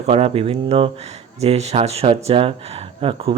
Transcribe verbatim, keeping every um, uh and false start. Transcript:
করা বিভিন্ন যে সাজসজ্জা খুব।